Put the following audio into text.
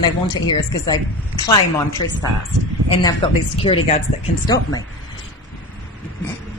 They want it here is because they claim I'm trespassed, and they've got these security guards that can stop me.